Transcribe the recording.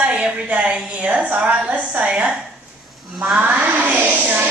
Every day is, all right, let's say it. My mission.